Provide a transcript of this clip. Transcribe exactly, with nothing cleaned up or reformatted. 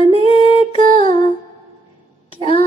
का क्या।